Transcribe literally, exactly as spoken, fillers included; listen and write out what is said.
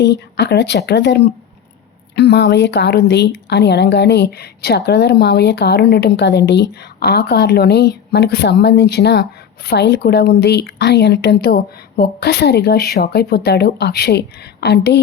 అక్కడ చక్రధర్ మావయ్య కారుంది అని అనగానే, చక్రధర్ మావయ్య కారు ఉండటం కాదండి, ఆ కారులోనే మనకు సంబంధించిన ఫైల్ కూడా ఉంది అని అనటంతో ఒక్కసారిగా షాక్ అయిపోతాడు అక్షయ్. అంటే.